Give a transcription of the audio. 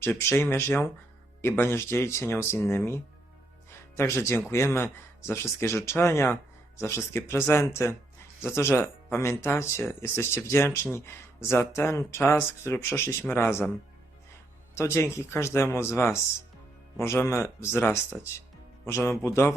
Czy przyjmiesz ją i będziesz dzielić się nią z innymi? Także dziękujemy za wszystkie życzenia, za wszystkie prezenty, za to, że pamiętacie, jesteście wdzięczni za ten czas, który przeszliśmy razem. To dzięki każdemu z Was możemy wzrastać, możemy budować.